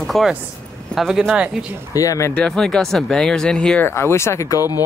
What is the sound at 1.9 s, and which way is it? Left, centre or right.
Speech, left.